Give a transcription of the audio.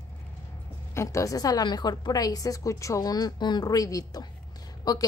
Entonces a lo mejor por ahí se escuchó un ruidito. Ok.